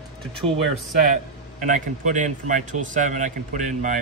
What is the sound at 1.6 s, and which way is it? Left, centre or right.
A man's voice, right.